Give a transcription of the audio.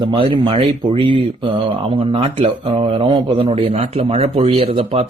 இந்த மாதிரி மழை பொழி அவங்க நாட்டில், ரோமபதனுடைய நாட்டில் மழை பொழியறத பார்த்து.